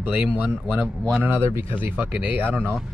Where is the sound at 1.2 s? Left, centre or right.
Right.